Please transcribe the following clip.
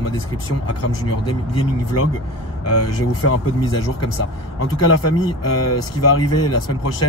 Ma description, Akram Junior Gaming Vlog. Je vais vous faire un peu de mise à jour comme ça. En tout cas la famille, ce qui va arriver la semaine prochaine.